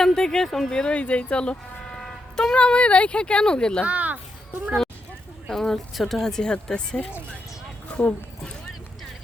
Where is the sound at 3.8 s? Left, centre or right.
Right.